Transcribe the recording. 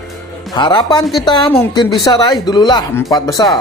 Harapan kita mungkin bisa raih dululah 4 besar.